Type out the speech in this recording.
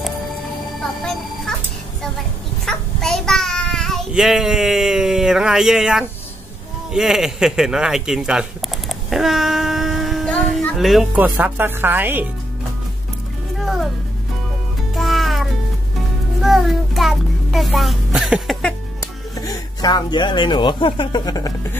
ต่อไปนะครับ สวัสดีครับ บ๊ายบาย เย้น้องไอเย่ยัง เย่น้องไอกินก่อน บ๊ายบายลืมกด subscribe บุ่ม กาม บุ่มกับบ๊ายบาย ข้ามเยอะเลยหนู